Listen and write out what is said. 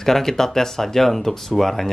Sekarang kita tes saja untuk suaranya.